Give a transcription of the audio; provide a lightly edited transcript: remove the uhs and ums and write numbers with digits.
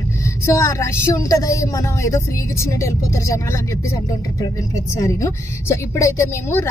So ఆ rush ఉంటుంది, మనం ఏదో ఫ్రీగా ఇచ్చినట్టు వెళ్ళిపోతారు జనాలు అని చెప్పేసి అంటుంటారు ప్రవీణ్ ప్రతిసారిను. సో ఇప్పుడైతే మేము